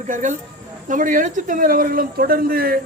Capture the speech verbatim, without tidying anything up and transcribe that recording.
இருக்கார்கள். நம்முடைய எழுச்சி தமிழர் அவர்களும் தொடர்ந்து.